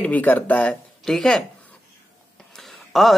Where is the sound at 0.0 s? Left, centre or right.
Left.